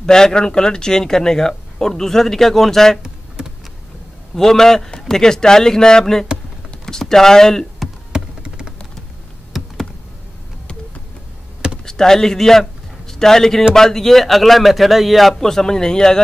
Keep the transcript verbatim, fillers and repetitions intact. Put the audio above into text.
Background colour change करने का। और दूसरा तरीका कौन सा है वो मैं देखिए स्टाइल लिखना है आपने, स्टाइल स्टाइल लिख दिया। स्टाइल लिखने के बाद ये अगला मेथड है, ये आपको समझ नहीं आएगा।